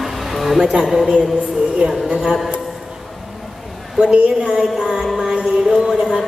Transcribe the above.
มาจากโรงเรียนศรีเอี่ยมนะครับ วันนี้รายการ My Hero นะครับ